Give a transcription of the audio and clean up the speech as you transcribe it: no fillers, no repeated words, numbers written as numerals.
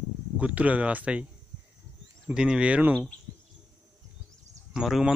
గుత్తులుగా కాస్తాయి. దీని వేరును మరుగుమందు.